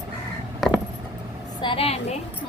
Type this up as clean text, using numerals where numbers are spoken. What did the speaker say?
సరే అండి.